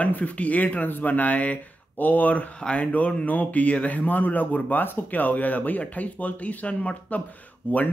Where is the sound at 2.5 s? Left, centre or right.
Left.